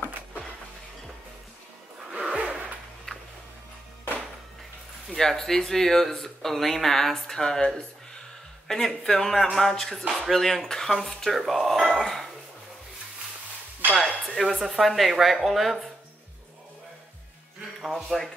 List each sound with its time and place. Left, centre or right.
2.1 s zipper: right
3.1 s music: centre
5.1 s speech: centre
13.9 s music: right
14.3 s speech: centre
17.7 s speech: centre